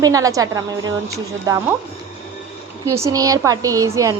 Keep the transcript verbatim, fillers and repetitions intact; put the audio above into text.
నల్ల చాటరమ్మ వీటి గురించి చూద్దాము. క్యూసినియర్ పార్టీ ఈజీ అండి.